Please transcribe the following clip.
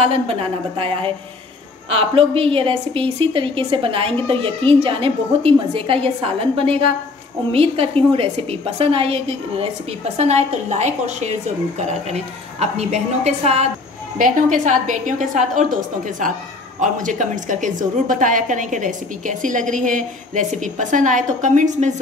सालन बनाना बताया है। आप लोग भी ये रेसिपी इसी तरीके से बनाएंगे तो यकीन जाने बहुत ही मज़े का ये सालन बनेगा। उम्मीद करती हूँ रेसिपी पसंद आई है। रेसिपी पसंद आए तो लाइक और शेयर ज़रूर करा करें अपनी बहनों के साथ, बेटियों के साथ और दोस्तों के साथ। और मुझे कमेंट्स करके ज़रूर बताया करें कि रेसिपी कैसी लग रही है। रेसिपी पसंद आए तो कमेंट्स में।